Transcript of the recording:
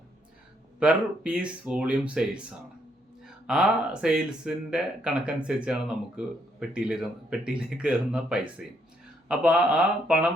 Per piece volume sales ആണ്. ആ സെയിൽസിന്റെ കണക്കനുസരിച്ചാണ് നമുക്ക് പെട്ടിയിലേക്ക് കയറുന്ന പൈസയും. അപ്പോൾ ആ പണം.